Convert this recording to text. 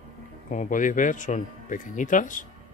Como podéis ver, son pequeñitas.